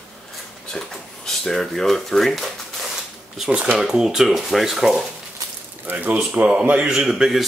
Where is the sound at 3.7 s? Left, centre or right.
Centre.